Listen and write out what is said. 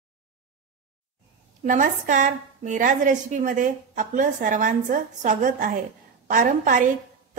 नमस्कार, मिराज रेसिपीमध्ये आपलं सर्वांचं स्वागत आहे. पारंपरिक.